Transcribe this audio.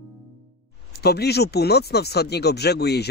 W pobliżu północno-wschodniego brzegu jeziora.